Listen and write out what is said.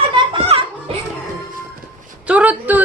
쪼르뚜.